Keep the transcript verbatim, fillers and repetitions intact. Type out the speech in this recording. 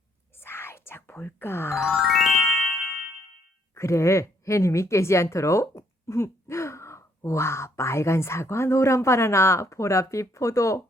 살짝 볼까? 그래, 해님이 깨지 않도록. 와, 빨간 사과, 노란 바나나, 보랏빛 포도.